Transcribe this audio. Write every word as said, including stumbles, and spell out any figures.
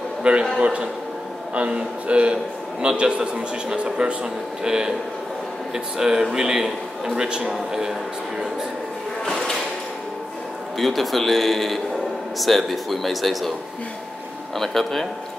Very important, and uh, not just as a musician, as a person, it, uh, it's a really enriching uh, experience. Beautifully said, if we may say so. Anna Katrin?